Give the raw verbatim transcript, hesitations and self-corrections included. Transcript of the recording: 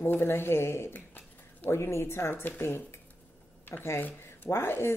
Moving ahead, or you need time to think. Okay. Why is